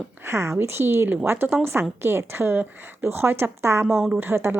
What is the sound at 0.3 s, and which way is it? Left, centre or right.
A woman's voice, right.